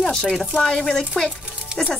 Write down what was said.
I'll show you the flyer really quick. This has